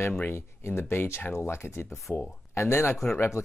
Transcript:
Memory in the B channel like it did before. And then I couldn't replicate.